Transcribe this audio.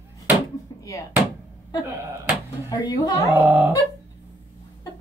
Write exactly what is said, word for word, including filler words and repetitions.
Yeah. Are you high? Uh,